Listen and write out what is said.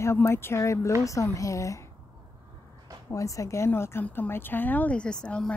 I have my cherry blossom here. Once again, welcome to my channel. This is Elmer.